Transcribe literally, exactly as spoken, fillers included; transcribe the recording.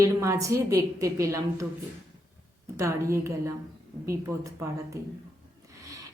মাঝে দেখতে পেলাম তোকে, দাঁড়িয়ে গেলাম বিপদ পাড়াতেই।